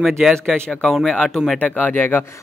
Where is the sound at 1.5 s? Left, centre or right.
Left.